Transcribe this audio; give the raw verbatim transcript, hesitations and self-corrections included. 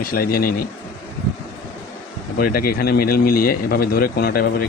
সেলাই দিয়ে নিই। এরপর এটাকে এখানে মিডল মিলিয়ে এভাবে ধরে কোনাটা এভাবে।